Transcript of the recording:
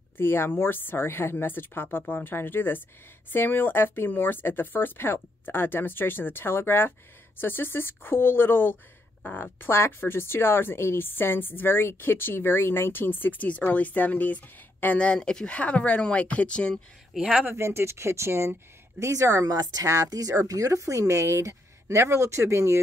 The Morse, sorry, I had a message pop up while I'm trying to do this. Samuel F.B. Morse at the first demonstration of the telegraph. So it's just this cool little plaque for just $2.80. It's very kitschy, very 1960s, early 70s. And then if you have a red and white kitchen, you have a vintage kitchen, these are a must-have. These are beautifully made, never look to have been used.